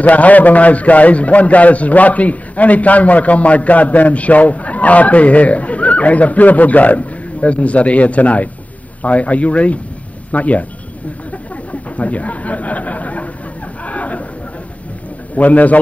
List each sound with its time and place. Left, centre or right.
0.0 s a man's voice: left
12.0 s a man's voice: left
13.8 s a sound: left
15.3 s a man's voice: left